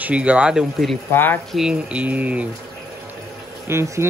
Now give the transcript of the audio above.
Lá deu um piripaque e... Enfim,